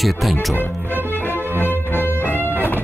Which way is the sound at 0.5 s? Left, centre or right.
Left.